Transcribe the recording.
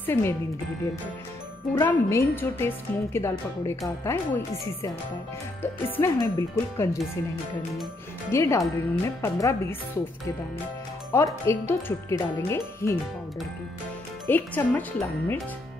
Main ingredient है। पूरा main जो टेस्ट मूंग की दाल पकौड़े का आता है वो इसी से आता है, तो इसमें हमें बिल्कुल कंजूसी नहीं करनी है। ये डाल रही हूँ मैं 15-20 सौंफ के दाने और 1-2 चुटकी डालेंगे हींग पाउडर की, 1 चम्मच लाल मिर्च।